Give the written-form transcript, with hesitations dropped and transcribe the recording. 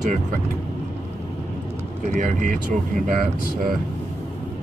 Do a quick video here talking about